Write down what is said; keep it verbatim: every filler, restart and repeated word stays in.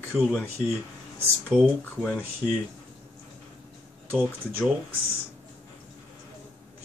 Cool when he spoke, when he talked jokes.